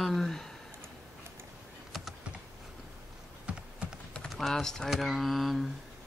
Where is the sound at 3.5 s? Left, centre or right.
Centre.